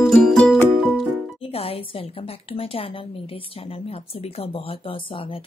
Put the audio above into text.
Hey guys, welcome back to my channel. मेरे इस channel में आप सभी का बहुत बहुत स्वागत।